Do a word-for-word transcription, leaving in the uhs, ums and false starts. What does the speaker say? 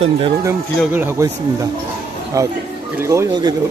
대로 좀 기억을 하고 있습니다. 아, 그리고 여기도.